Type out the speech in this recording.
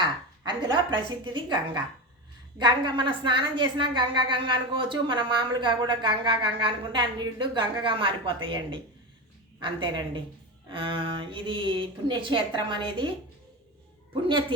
అందులో ప్రసిద్ధిది గంగ. గంగ మనం స్నానం చేసినా గంగా గంగ అనుకోవచ్చు. మనం మామూలుగా కూడా గంగా గంగా అనుకుంటే ఆ నీళ్లు గంగగా మారిపోతాయండి. అంతేనండి. ఇది పుణ్యక్షేత్రం అనేది. పుణ్య.